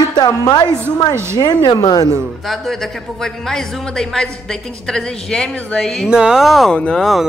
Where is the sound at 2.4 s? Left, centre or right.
Centre.